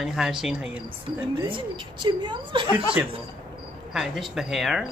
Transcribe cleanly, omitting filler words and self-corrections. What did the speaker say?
Her şeyin hayırlısı demek. İngilizce mi Kürtçe mi yalnız? Kürtçe bu. Her tişt bi xêr.